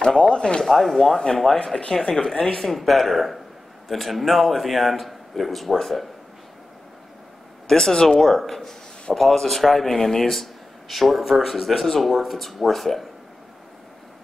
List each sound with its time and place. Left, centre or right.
0.2 s speech: left
0.7 s speech: centre
1.1 s speech: left
2.0 s speech: centre
2.7 s speech: centre
7.6 s speech: centre
8.2 s speech: centre